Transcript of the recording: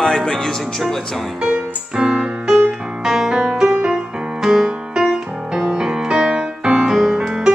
But using triplets only.